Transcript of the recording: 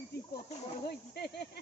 কত বড় হয়েছে।